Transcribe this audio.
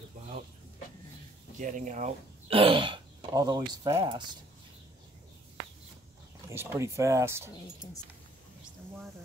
About getting out. Although he's fast. He's pretty fast. Yeah, you can see there's the water.